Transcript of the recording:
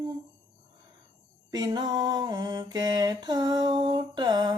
ปี้น้องแก่เฒ่าตั